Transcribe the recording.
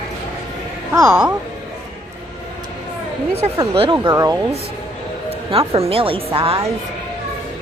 Aw. These are for little girls, not for Millie size.